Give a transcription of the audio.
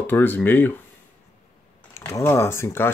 14,5. Então ela se encaixa.